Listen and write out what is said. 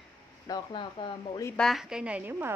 Đọt là 1 ly 3. Cây này nếu mà